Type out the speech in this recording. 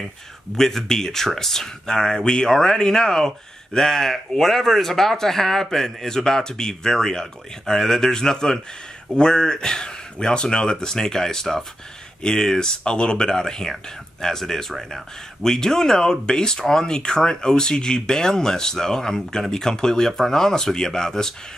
With Beatrice. All right, we already know that whatever is about to happen is about to be very ugly. All right, there's nothing where we also know that the Snake Eyes stuff is a little bit out of hand as it is right now. We do know, based on the current OCG ban list, though, I'm going to be completely upfront and honest with you about this,